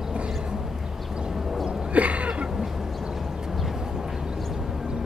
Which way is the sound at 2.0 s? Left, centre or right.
Right.